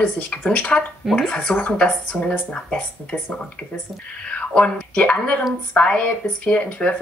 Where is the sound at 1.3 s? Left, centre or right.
Centre.